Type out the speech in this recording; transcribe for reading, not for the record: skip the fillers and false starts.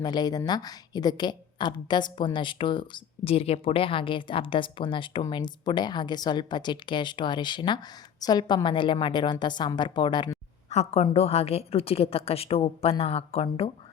ಮೇಲೆ ಇದಕ್ಕೆ ಅರ್ಧ ಸ್ಪೂನಷ್ಟು ಜೀರಿಗೆ ಪುಡಿ, ಹಾಗೆ ಅರ್ಧ ಸ್ಪೂನಷ್ಟು ಮೆಣಸು ಪುಡಿ, ಹಾಗೆ ಸ್ವಲ್ಪ ಚಿಟಿಕೆಯಷ್ಟು ಅರಿಶಿಣ, ಸ್ವಲ್ಪ ಮನೆಯಲ್ಲೇ ಮಾಡಿರುವಂಥ ಸಾಂಬಾರು ಪೌಡರ್ನ ಹಾಕ್ಕೊಂಡು, ಹಾಗೆ ರುಚಿಗೆ ತಕ್ಕಷ್ಟು ಉಪ್ಪನ್ನು ಹಾಕ್ಕೊಂಡು.